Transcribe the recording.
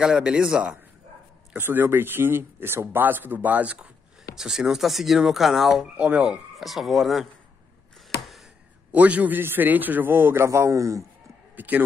Galera, beleza? Eu sou o Daniel Bertini, esse é o Básico do Básico. Se você não está seguindo o meu canal, ó meu, faz favor, né? Hoje um vídeo diferente, hoje eu vou gravar um pequeno